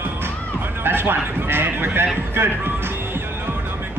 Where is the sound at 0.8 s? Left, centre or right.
Right.